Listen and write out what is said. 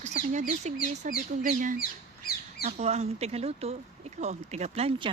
Ko sa kanya, di sige, sabi ko ganyan. Ako ang tigaluto, ikaw ang tiga-plantsa.